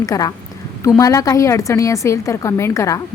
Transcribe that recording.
करा. तुम्हाला काही अडचणी असेल तर कमेंट करा.